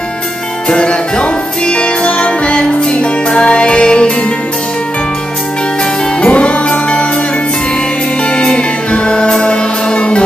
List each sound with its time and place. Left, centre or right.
0.7 s music: centre
6.2 s music: left
8.2 s music: left